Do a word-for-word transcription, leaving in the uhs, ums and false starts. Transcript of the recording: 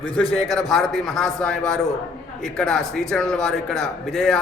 విధుశేఖర భారతి మహాస్వామి వారు ఇక్కడ శ్రీచరణుల వారు ఇక్కడ విజయ.